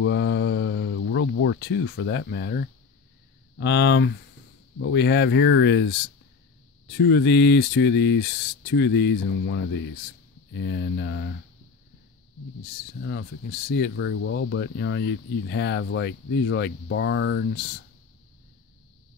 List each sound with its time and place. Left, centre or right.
0.0 s mantra: left
3.5 s speech: left
13.7 s speech: left